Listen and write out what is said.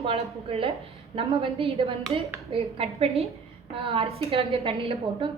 வாழைப்பூக்களில் நம்ம வந்து இதை வந்து கட் பண்ணி அரிசி கலந்த தண்ணியில் போட்டோம்.